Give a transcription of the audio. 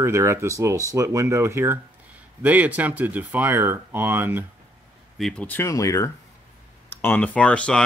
They're at this little slit window here. They attempted to fire on the platoon leader on the far side.